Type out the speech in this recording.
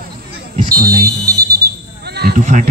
Score line 2.